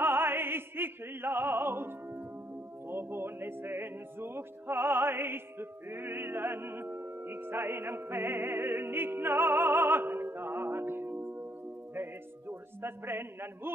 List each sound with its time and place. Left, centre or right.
0.0 s opera: right
2.9 s music: right